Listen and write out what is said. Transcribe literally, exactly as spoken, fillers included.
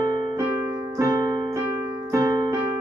(no speech)